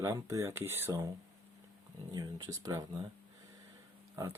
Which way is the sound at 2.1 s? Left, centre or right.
Centre.